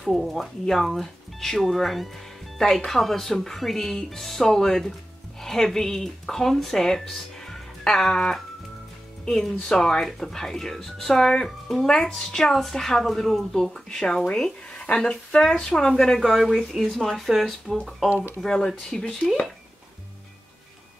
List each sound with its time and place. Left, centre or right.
0.0 s speech: centre
16.9 s speech: centre
18.4 s speech: centre